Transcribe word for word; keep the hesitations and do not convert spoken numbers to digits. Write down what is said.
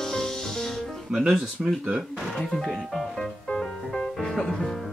My nose is smooth though. I even getting it off. It's not even.